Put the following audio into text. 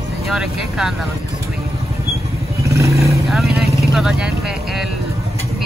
Señores, qué escándalo, Dios mío. Ya vino el chico a dañarme el